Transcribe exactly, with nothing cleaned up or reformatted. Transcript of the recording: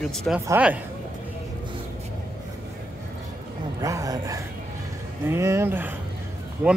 Good stuff. Hi. All right. And one.